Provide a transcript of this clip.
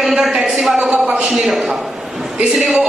अंदर टैक्सी वालों का पक्ष नहीं रखा, इसलिए वो।